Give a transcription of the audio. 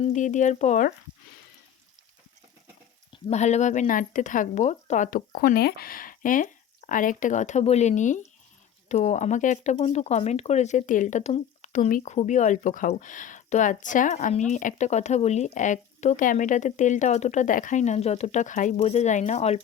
দিয়ে দেওয়ার পর ভালোভাবে নাড়তে থাকবো ততক্ষণে। হ্যাঁ, আর একটা কথা বলে নিই, তো আমাকে একটা বন্ধু কমেন্ট করেছে, তেলটা তো তুমি খুবই অল্প খাও। তো আচ্ছা, আমি একটা কথা বলি, এক তো ক্যামেরাতে তেলটা অতটা দেখায় না, যতটা খাই বোঝা যায় না, অল্প।